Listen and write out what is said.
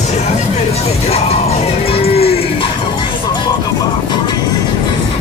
(no speech)